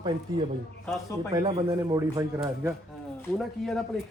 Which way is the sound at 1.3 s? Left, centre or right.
Centre.